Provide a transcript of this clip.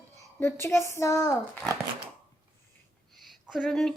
놓치겠어. 구름이.